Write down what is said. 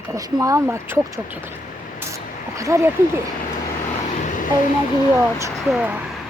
Arkadaşım ayağım bak çok çok yakın. O kadar yakın ki. Evine giriyor, çıkıyor.